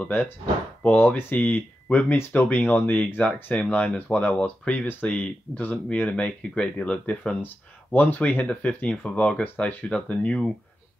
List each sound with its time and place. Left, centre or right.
0.0 s speech: left
7.4 s speech: left